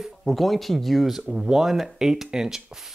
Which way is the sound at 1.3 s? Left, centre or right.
Centre.